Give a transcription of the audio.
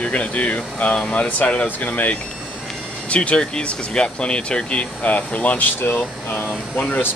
You're gonna do. I decided I was gonna make two turkeys because we got plenty of turkey for lunch still. One roast.